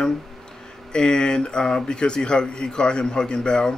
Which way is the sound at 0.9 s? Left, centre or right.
Left.